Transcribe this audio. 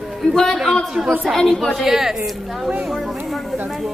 We weren't answerable to anybody. Yes.